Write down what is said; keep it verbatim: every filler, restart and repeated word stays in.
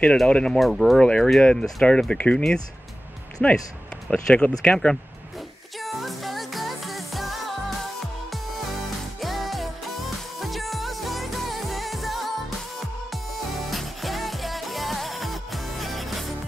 Located out in a more rural area in the start of the Kootenays. It's nice. Let's check out this campground.